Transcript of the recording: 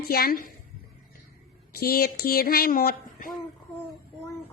เขียน ขีดขีดให้หมด คุณครูคุณ